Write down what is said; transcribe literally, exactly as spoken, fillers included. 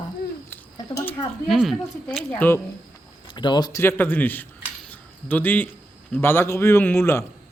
তা তোমাকে হাত ধুয়ে আসতে বলছি তো, এই যে তো এটা অস্থির একটা জিনিস। যদি বাঁধাকপি এবং মূলা।